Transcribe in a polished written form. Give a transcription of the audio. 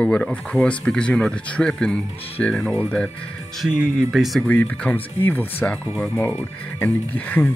Of course, because you know the trip and shit and all that, she basically becomes evil Sakura mode and